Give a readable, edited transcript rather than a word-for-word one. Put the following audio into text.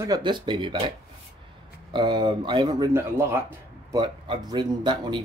I got this baby back. I haven't ridden it a lot, but I've ridden that one even.